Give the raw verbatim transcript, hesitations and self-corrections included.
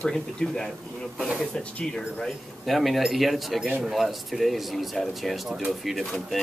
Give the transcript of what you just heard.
For him to do that, you know, but I guess that's Jeter, right? Yeah, I mean, he had a, again in the last two days he's had a chance to do a few different things.